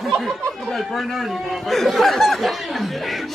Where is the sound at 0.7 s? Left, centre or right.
Centre.